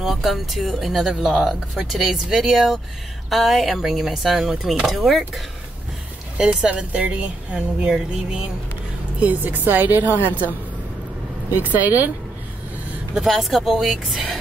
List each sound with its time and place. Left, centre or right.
0.0 s speech: centre
6.3 s speech: centre
7.9 s music: centre
9.2 s speech: right
11.5 s speech: right
13.1 s speech: centre